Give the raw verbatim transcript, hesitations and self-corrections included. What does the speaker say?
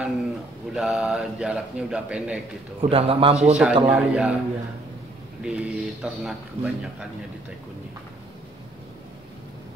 Udah jaraknya udah pendek gitu. Udah nggak mampu untuk terlalu ya, ya. Di ternak kebanyakannya di tekunnya.